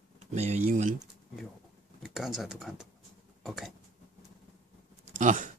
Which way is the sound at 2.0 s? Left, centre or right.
Centre.